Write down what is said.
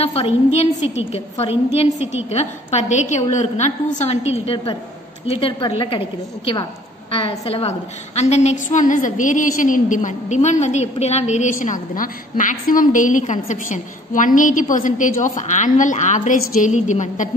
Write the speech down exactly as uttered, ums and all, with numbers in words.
For Indian சிட்டிக்கு for Indian சிட்டிக்கு per டேக்கு எவ்வளோ இருக்குன்னா two seventy litre per litre பர்ல கிடைக்குது, ஓகேவா? செலவாகுது. And the next one is variation in demand. Demand வந்து எப்படியெல்லாம் வேரியேஷன் ஆகுதுன்னா, maximum daily consumption one eighty percentage of annual average daily demand. That.